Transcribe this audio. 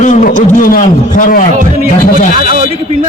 উদীয়মান ফরওয়ার্ড, দেখা যাক।